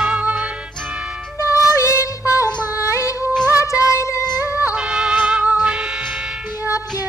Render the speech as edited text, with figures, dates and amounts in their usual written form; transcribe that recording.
น ดาวยิงเป้าหมายหัวใจเนื้ออ่อน ยับเย